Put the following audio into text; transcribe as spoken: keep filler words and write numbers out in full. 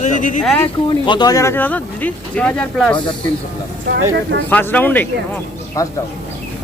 দিদি, দিদি, কত হাজার আছে দাদা দিদি? ছ হাজার প্লাস। হাজার তিনশো প্লাস। ফার্স্ট রাউন্ডে? First round.